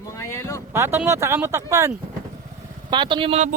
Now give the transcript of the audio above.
Mga yelo. Patong mo, tsaka mo takpan. Patong yung mga.